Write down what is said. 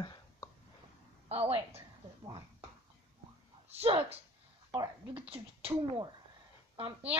Oh, wait. 1, 2, 4, 5, 6. Alright, you can choose two more. Yeah.